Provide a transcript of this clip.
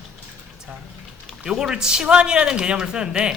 자, 요거를 치환이라는 개념을 쓰는데.